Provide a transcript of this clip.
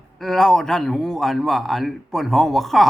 เล่าต้านฮู้อันว่าอันเปิ้นฮ้องว่าค่